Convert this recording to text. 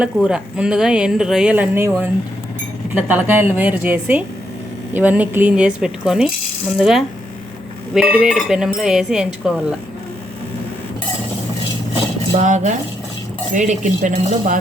కూర ముందుగా ఎండు రొయ్యలన్నీ ఇట్లా తలకాయలు వేరు చేసి ఇవన్నీ క్లీన్ చేసి పెట్టుకొని ముందుగా వేడి వేడి పెనంలో వేసి వేయించుకోవాలి. బాగా వేడెక్కిన పెనంలో బాగా.